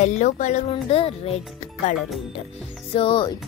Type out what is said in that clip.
Yellow കളറുണ്ട്, red കളറുണ്ട്. So.